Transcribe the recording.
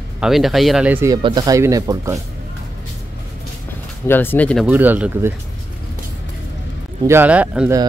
அவன் கையாலே செய்யப்பட்ட கைவினை பொருட்கள். இங்கால சின்ன சின்ன வீடுகள் இருக்குது. இங்கால அந்த